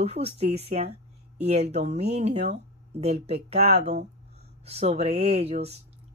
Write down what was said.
Justicia y el dominio del pecado sobre ellos.